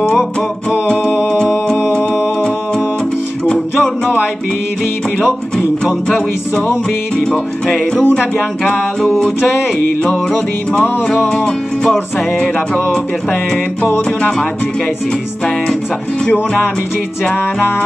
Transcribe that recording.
Oh, oh. Un giorno ai Bilibilo incontra Wilson Bilibo ed una bianca luce il loro dimoro. Forse era proprio il tempo di una magica esistenza, di un'amicizia.